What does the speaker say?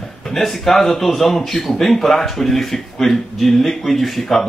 Nesse caso eu estou usando um tipo bem prático de liquidificador.